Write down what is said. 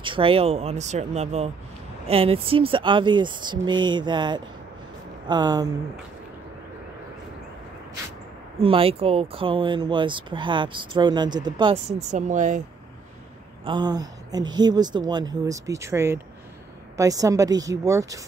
Betrayal on a certain level. And it seems obvious to me that Michael Cohen was perhaps thrown under the bus in some way. And he was the one who was betrayed by somebody he worked